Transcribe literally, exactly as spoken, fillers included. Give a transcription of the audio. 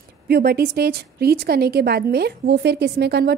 Puberty stage reach करने के बाद में वो फिर किस में कन्वर्ट।